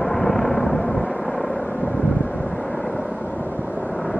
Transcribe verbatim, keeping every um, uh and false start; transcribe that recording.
(no speech)